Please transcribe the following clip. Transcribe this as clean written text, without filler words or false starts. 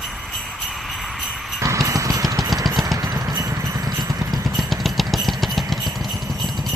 (no speech)